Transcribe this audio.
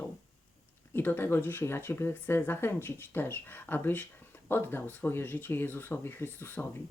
I do tego dzisiaj ja Ciebie chcę zachęcić też, abyś oddał swoje życie Jezusowi Chrystusowi.